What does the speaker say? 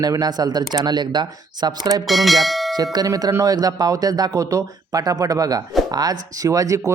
नवीन असाल तर चॅनल एकदा सबस्क्राईब करून घ्या. शेतकरी मित्रांनो, एकदा पावत्याच दाखवतो, पटापट बघा. आज शिवाजी.